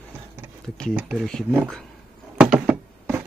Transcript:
Такий перехідник.